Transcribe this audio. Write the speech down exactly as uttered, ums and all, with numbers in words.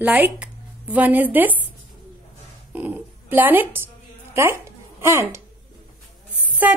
Like one is this planet, right? And